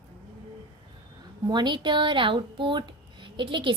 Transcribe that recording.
monitor output એટલે કે